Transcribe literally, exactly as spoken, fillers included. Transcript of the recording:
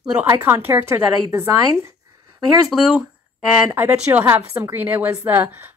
Little icon character that I designed. My hair is blue, and I bet you'll have some green. It was the